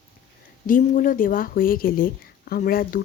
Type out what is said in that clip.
ডিমগুলো দেওয়া হয়ে গেলে আমরা।